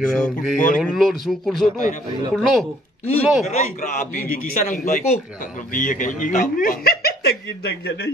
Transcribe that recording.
Grabe. Ulo, sukol sa do. Ulo. Ulo. Grabe, gigisan ang buko. Grabe kay Tapang. Tagidag dyan.